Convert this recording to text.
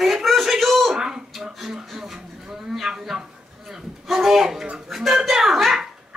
Перепрошую. Але хто там?